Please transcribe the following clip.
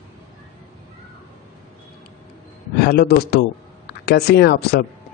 Hello दोस्तों, कैसे हैं आप सब।